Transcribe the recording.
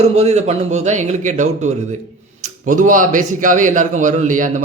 வரும்போது இதை பண்ணும்போது தான் எங்களுக்கே டவுட் வருது. பொதுவாக பேசிக்காகவே எல்லாருக்கும் வரும் இல்லையா, இந்த.